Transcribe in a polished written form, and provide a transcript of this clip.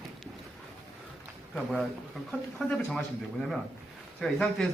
그러니까 뭐야, 약간 컨셉을 정하시면 돼요. 뭐냐면 제가 이 상태에서.